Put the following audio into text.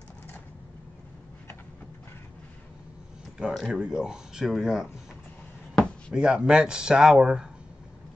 All right, here we go. See what we got. We got Matt Sauer.